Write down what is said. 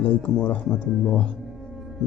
আলাইকুম রহমতুল্লাহ।